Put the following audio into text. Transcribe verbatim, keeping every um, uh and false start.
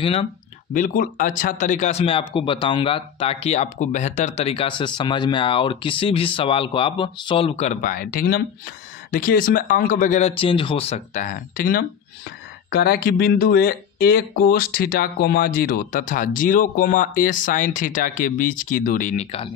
ठीक ना। बिल्कुल अच्छा तरीका से मैं आपको बताऊंगा ताकि आपको बेहतर तरीका से समझ में आए और किसी भी सवाल को आप सॉल्व कर पाए, ठीक ना। देखिए इसमें अंक वगैरह चेंज हो सकता है, ठीक ना। करा कि बिंदु A A cos theta comma zero तथा zero comma A sine theta के बीच की दूरी निकालें।